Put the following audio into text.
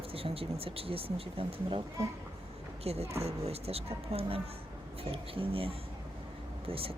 W 1939 roku, kiedy ty byłeś też kapłanem w Pelplinie, byłeś.